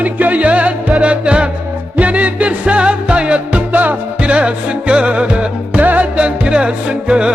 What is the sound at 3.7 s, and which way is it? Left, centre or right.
Music, right.